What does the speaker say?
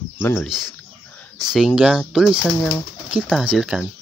menulis, sehingga tulisan yang kita hasilkan.